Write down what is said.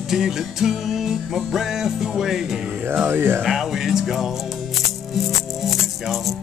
Till it took my breath away. Yeah, yeah. Now it's gone. It's gone.